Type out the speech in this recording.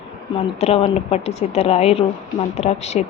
ಮಂತ್ರವನ್ನು ಪಠಿಸಿದ ರಾಯರು ಮಂತ್ರಾಕ್ಷತೆ.